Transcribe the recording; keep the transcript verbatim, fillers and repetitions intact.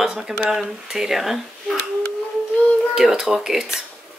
Så man kan börja den tidigare. Gud vad tråkigt.